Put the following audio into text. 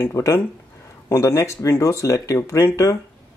Button. On the next window, select your printer.